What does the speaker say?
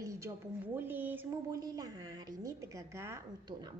Hijau pun boleh, semua boleh lah. Hari ni tergagak untuk nak